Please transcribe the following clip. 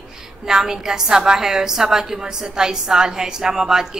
नाम इनका सबा है और सबा की उम्र 27 साल है। इस्लामाबाद की।